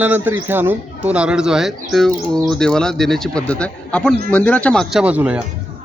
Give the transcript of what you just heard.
त्यानंतर इथे आणून तो नारळ जो आहे तो देवाला देण्याची पद्धत आहे. आपण मंदिराच्या मागच्या बाजूला या.